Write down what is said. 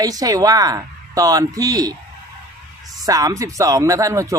ไม่ใช่ว่าตอนที่ 32 นะท่านผู้ชม